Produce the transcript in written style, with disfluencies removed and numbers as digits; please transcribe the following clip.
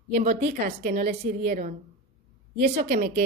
Y en boticas que no le sirvieron. Y eso que me queda.